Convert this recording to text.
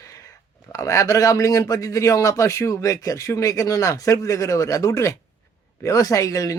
Abraham Lincoln பற்றி தெரியும். அவங்க அப்பா ஷூ மேக்கர். ஷூ மேக்கர்னா செருப்பு தைக்கிறவர். அது விட்டுரு. விவசாயிகள்.